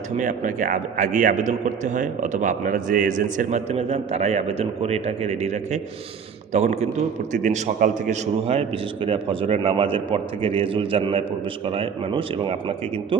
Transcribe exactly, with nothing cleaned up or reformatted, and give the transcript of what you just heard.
মাধ্যমে আপনাকে আগেই আবেদন করতে হয়, অথবা আপনারা যে এজেন্সির মাধ্যমে যান তারাই আবেদন করে এটাকে রেডি রাখে। তখন কিন্তু প্রতিদিন সকাল থেকে শুরু হয়, বিশেষ করে ফজরের নামাজের পর থেকে রিয়াজুল জান্নায় প্রবেশ করায় মানুষ, এবং আপনাকে কিন্তু।